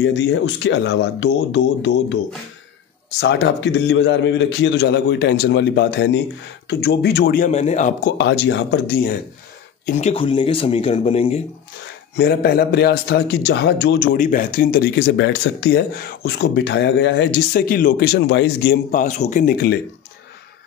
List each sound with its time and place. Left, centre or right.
0.0 s a man's voice: left
3.2 s a man's voice: left
8.2 s a man's voice: left
9.8 s speech: left
12.2 s a man's voice: left